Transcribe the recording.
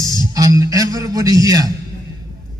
And everybody here.